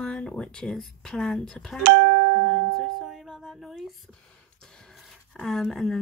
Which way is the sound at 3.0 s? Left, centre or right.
Centre.